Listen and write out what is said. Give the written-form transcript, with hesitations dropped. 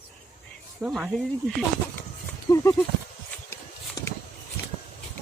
তো মাকে যদি কিছু।